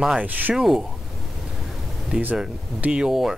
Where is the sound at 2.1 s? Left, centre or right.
Right.